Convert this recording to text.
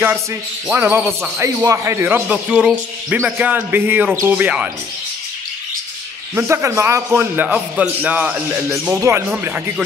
كارثة، وأنا ما بنصح اي واحد يربي طيوره بمكان به رطوبة عالية. ننتقل معاكم لأفضل للموضوع المهم اللي حكيكم.